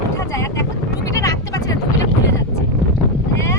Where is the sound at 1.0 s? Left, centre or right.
Left.